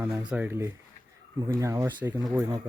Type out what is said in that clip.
സൈഡിൽ നമുക്ക് ഞാൻ വശത്തേക്കൊന്ന് പോയി നോക്കാം.